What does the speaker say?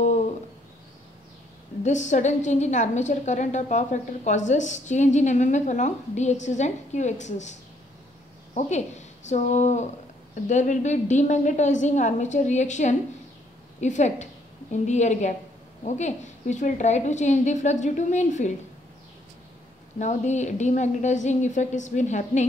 This sudden change in armature current or power factor causes change in MMF along D axis and Q axis. Okay, so there will be demagnetizing armature reaction effect in the air gap, okay, which will try to change the flux due to main field. Now the demagnetizing effect has been happening.